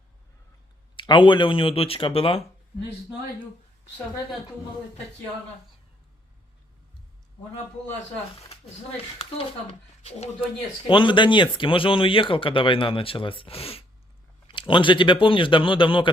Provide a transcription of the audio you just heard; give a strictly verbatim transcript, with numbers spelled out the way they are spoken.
А Оля у него дочка была? Не знаю. Все время думали Тетяна. Вона була за, знаєш, хто там у Донецьку? Он в Донецке. Может, он уехал, когда война началась? Он же тебя, помнишь, давно-давно,